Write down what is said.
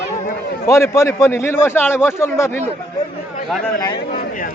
పోని పోని పోని, నీళ్ళు పోసిన ఆడ పోసిన వాళ్ళు ఉన్నారు నీళ్ళు.